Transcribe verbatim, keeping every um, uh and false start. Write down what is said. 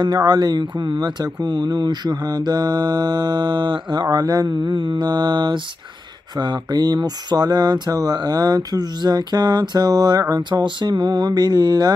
عليكم وتكونوا شهداء على الناس. فأقيموا الصلاة وآتوا الزكاة واعتصموا بالله.